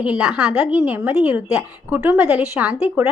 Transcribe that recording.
ಇಲ್ಲ. ಹಾಗಾಗಿ ನೆಮ್ಮದಿ ಇರುತ್ತೆ, ಕುಟುಂಬದಲ್ಲಿ ಶಾಂತಿ ಕೂಡ.